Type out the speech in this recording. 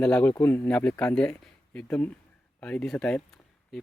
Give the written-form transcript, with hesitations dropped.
लागवड करून आणि आपले कांदे एकदम भारी दिसत आहे.